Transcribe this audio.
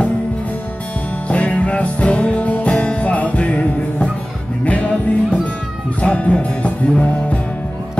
Sei una strofa, baby, mi meraviglio tu sappia respirare.